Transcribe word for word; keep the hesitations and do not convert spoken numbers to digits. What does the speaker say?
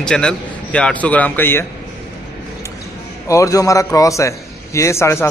Channel, ये आठ सौ ग्राम का ही है। और जो हमारा क्रॉस है ये साढ़े सात।